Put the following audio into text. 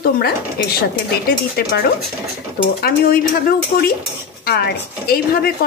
তোমরা এর সাথে বেটে দিতে পারো। তো আমি ওইভাবেও করি, আর এইভাবে।